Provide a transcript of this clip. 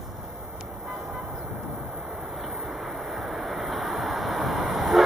(no speech)